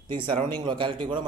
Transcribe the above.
దీని surrounding locality కూడా.